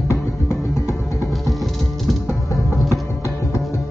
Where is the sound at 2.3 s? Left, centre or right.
Left.